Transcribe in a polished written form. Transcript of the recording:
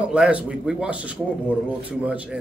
Last week we watched the scoreboard a little too much.